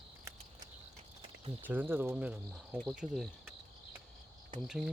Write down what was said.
저런 데도 보면은 홍고추들이 엄청.